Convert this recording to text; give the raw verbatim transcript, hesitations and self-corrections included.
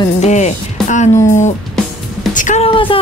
んで、あの力技。